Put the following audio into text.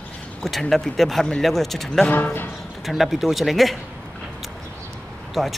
कुछ ठंडा पीते, बाहर मिल जाए कोई अच्छा ठंडा, तो ठंडा पीते हुए चलेंगे। तो आ।